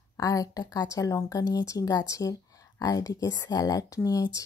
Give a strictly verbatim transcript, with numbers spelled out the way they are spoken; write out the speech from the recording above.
আর একটা কাঁচা লঙ্কা নিয়েছি গাছের, আর এদিকে স্যালাড নিয়েছি।